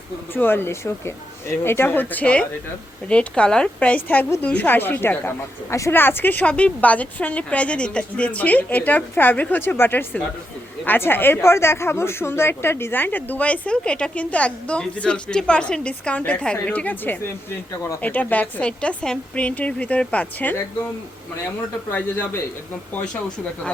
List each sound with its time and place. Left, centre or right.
0.3 s a woman's voice: left